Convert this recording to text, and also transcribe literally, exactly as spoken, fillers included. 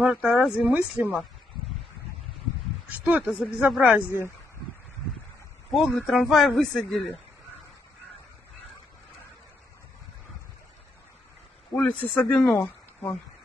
Это разве мыслимо? Что это за безобразие? Полный трамвай высадили. Улица Сабино. Вон.